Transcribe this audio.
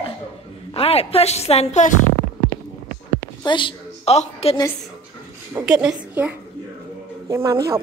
All right, push, son, push. Push. Oh, goodness. Oh, goodness. Here. Here, mommy help.